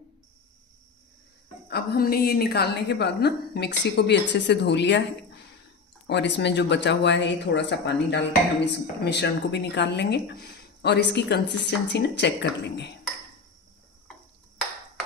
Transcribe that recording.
अब हमने ये निकालने के बाद ना मिक्सी को भी अच्छे से धो लिया है और इसमें जो बचा हुआ है ये थोड़ा सा पानी डाल के हम इस मिश्रण को भी निकाल लेंगे और इसकी कंसिस्टेंसी ना चेक कर लेंगे।